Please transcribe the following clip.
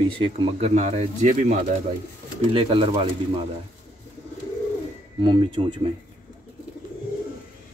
पीछे एक मग्गर नार है, ये भी मादा है भाई, पीले कलर वाली भी मादा है, मम्मी चूंच में।